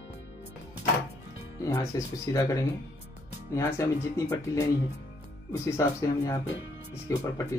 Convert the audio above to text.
यहाँ से इसको सीधा करेंगे। यहाँ से हमें जितनी पट्टी लेनी है उस हिसाब से हम यहाँ पे इसके ऊपर पट्टी।